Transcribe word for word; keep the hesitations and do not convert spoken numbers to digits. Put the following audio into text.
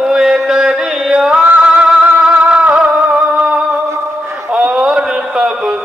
दरिया और कब।